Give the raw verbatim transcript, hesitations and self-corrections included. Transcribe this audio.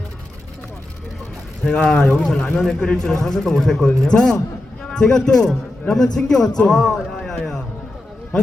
제가 여기서 라면을 끓일 줄은 상상도 못했거든요. 자, 제가 또 라면 챙겨왔죠. 아, 야야야.